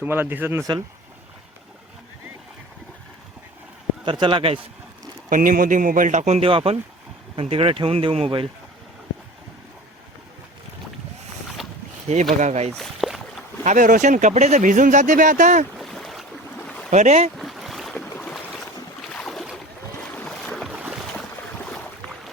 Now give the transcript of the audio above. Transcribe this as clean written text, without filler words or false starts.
तुम्हाला दिसत नसेल. तर चला गाईस, पन्नीमध्ये मोबाईल टाकून देऊ आपण आणि तिकडे ठेवून देऊ मोबाईल. हे बघा गाईस. अबे रोशन, कपडे तर भिजून जाते बे आता. अरे.